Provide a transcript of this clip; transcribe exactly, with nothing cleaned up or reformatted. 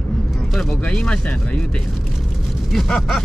それ僕が言いましたんやとか言うてや。